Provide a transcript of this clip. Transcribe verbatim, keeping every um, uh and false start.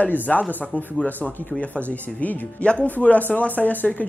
Realizado essa configuração aqui que eu ia fazer esse vídeo, e a configuração ela saía cerca